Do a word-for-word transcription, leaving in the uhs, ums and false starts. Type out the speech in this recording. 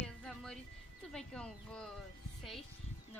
Meus amores, tudo bem com vocês?